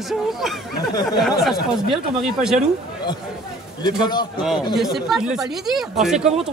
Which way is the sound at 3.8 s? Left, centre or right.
Centre.